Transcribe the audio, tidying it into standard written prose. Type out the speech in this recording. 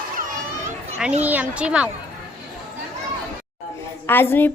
आणि ही आमची माऊ. आज मी.